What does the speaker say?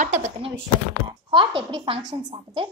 ஹார்ட்டை பற்றின விஷயம் தாங்க. ஹார்ட் எப்படி ஃபங்க்ஷன்ஸ் ஆகுது?